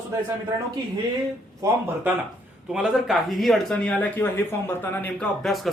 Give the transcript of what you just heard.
सुद्धा याचा मित्रांनो की हे फॉर्म भरताना तुम्हाला जर काहीही अडचणी आल्या किंवा हे फॉर्म भरताना नेमका अभ्यास.